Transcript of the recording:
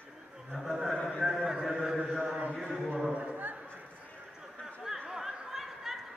На татами 5 победу одержал Егоров.